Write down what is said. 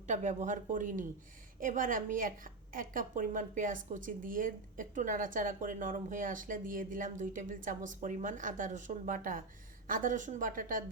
ব্যবহার করিনি। এবার আমি এক কাপ পরিমাণ পেঁয়াজ কুচি দিয়ে একটু নাড়াচাড়া করে নরম হয়ে আসলে দিয়ে দিলাম 2 টেবিল চামচ পরিমাণ আদা রসুন বাটা। আদা রসুন বাটাটা।